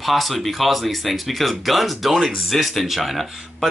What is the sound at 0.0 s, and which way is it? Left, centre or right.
Speech, centre.